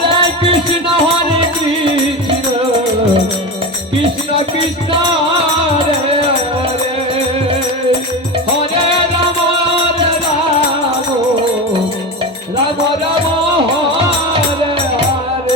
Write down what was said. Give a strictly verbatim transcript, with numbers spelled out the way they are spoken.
Krishna Hare Krishna Krishna Krishna Hare Hare, Hare Ram Hare Ram Ram Ram Hare.